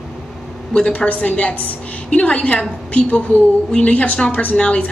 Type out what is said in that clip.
with a person that's, you know how you have people who, you know, you have strong personalities.